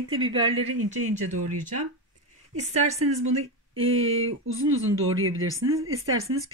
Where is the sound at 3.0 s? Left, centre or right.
Right.